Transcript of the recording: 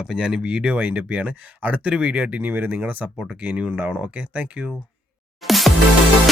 അപ്പോൾ ഞാൻ ഈ video wind up ചെയ്യാണ്. അടുത്തൊരു വീഡിയോ ആയിട്ട് ഇനി വരും. നിങ്ങളുടെ സപ്പോർട്ടൊക്കെ ഇനിയും ഉണ്ടാവണം. Okay, thank.